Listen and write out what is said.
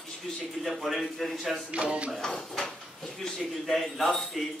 Hiçbir şekilde polemikler içerisinde olmayan, hiçbir şekilde laf değil,